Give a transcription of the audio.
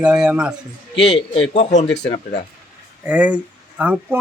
মারছে। কে কখন দেখছেন আপনারা? এই।